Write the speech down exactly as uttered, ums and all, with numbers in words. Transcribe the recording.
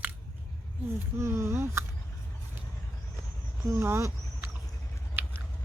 อือหือ พี่น้อง